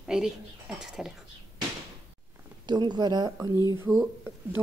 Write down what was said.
Allez, à tout à l'heure. Donc voilà, au niveau.